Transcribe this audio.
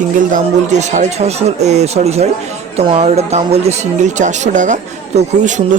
Single দাম বলছে 650, sorry, তোমার ওটার দাম বলছে সিঙ্গেল 400 টাকা। তো খুবই সুন্দর।